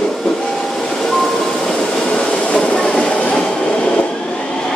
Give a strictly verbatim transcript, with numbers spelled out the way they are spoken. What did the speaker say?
(no speech)